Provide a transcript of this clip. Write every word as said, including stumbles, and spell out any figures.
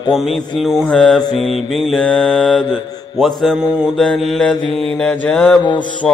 مثلها في البلاد. وثمود الذين جابوا.